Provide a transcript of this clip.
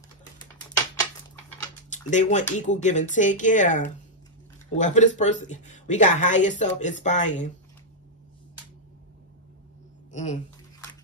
They want equal give and take. Yeah. Whoever this person, we got higher self inspiring.